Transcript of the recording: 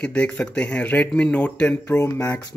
कि देख सकते हैं Redmi Note 10 Pro Max।